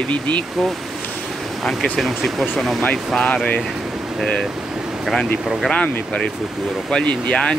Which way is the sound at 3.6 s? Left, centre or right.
Centre.